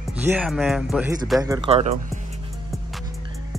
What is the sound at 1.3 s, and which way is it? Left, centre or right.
Speech, centre.